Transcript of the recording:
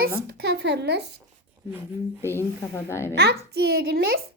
Kafamız. Hı hı. Beyin kafada, evet. Akciğerimiz.